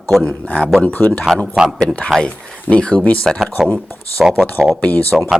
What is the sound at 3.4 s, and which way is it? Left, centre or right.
A man's voice, centre.